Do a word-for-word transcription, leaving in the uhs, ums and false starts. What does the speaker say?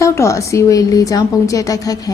ကျောက်တော်အစည်းအဝေး လေကြောင်းဗုံးကြဲတိုက်ခိုက်ခံ